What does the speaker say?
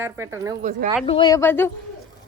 કાર્પેટર ને એવું બધું આડું હોય એ બાજુ.